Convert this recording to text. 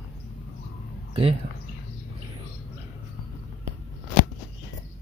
Oke.